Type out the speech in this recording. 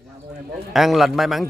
An lành may mắn.